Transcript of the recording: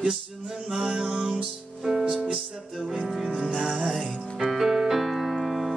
You're still in my arms as we slept our way through the night.